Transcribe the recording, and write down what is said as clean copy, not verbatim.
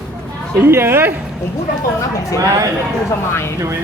ไอ้เหี้ยเอ้ย ผมพูดตรงๆนะผมเสียดายดูสมัย อยู่